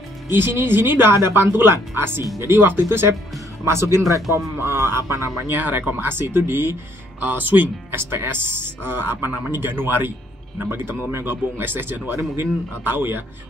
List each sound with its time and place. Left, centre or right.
0.3 s speech: right
4.1 s a man's voice: right
4.6 s speech: right
5.5 s speech: right